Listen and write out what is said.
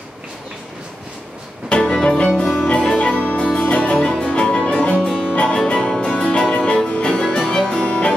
(no speech)